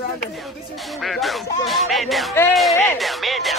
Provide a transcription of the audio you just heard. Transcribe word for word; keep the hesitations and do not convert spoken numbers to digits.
Man down. Man down. Man down. Man down.